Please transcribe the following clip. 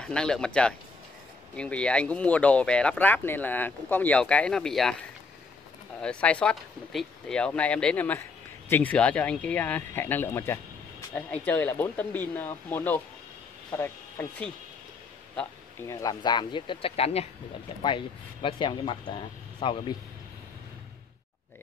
Năng lượng mặt trời. Nhưng vì anh cũng mua đồ về lắp ráp nên là cũng có nhiều cái nó bị sai sót một tí. Thì hôm nay em đến em chỉnh sửa cho anh cái hệ năng lượng mặt trời. Đây, anh chơi là 4 tấm pin mono fancy. Đó, anh làm dàn giết rất chắc chắn nhé. Bây giờ em sẽ quay bác xem cái mặt sau cái pin. Đây,